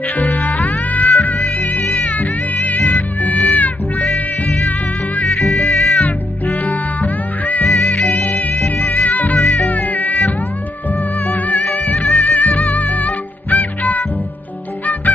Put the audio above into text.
(no speech)